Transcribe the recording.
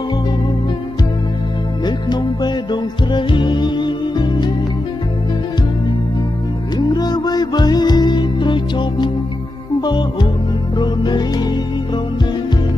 នៅក្នុងបេះដូងស្រី រឿងរ៉ាវអ្វីៗត្រូវចប់ បើអូនប្រណីប្រណី។